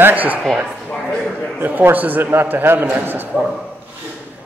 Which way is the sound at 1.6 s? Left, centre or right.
Right.